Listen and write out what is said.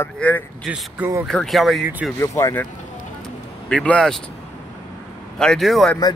Just Google Kurt Kelly YouTube. You'll find it. Be blessed. I do. I met.